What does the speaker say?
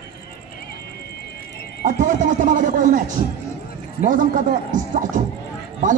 8 over तक मुश्तमिल कोई मैच। मौसम का तो स्ट्राइक।